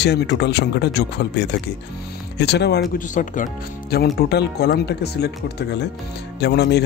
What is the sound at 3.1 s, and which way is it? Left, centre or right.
Speech, left.